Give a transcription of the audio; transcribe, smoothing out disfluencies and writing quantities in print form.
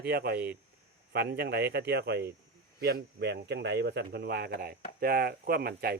เที่ยข่อย ฝันจังไดคาเที่ยข่อยเปลี่ยนแปลงจังไดว่าซั่นเพิ่นว่าก็ได้แต่ความมั่นใจ